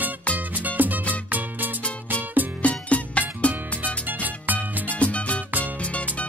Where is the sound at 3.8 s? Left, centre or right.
Right.